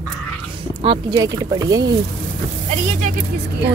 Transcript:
आपकी जैकेट पड़ी है यहीं। अरे ये जैकेट किसकी है?